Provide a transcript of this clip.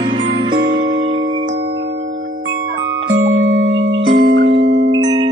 (no speech)